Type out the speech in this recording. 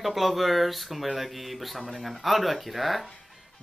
Makeup lovers, kembali lagi bersama dengan Aldo Akira.